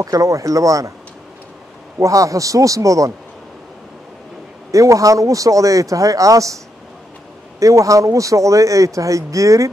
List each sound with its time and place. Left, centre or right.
0.0 s speech: right
2.0 s speech: right
4.6 s speech: right
7.6 s speech: right